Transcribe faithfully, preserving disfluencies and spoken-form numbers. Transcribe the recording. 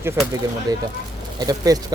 ফ্যাব্রিকের মধ্যে এটা এটা পেস্ট।